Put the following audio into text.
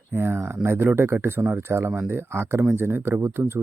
నదిలోటే కట్టేస్తున్నారు చాలామంది. ఆక్రమించినవి ప్రభుత్వం.